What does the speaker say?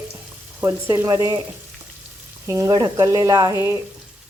होलसेलमध्ये हिंग ढकललेला आहे.